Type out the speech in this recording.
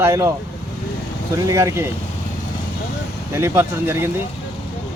స్థాయిలో సునీల్ గారికి తెలియపరచడం జరిగింది.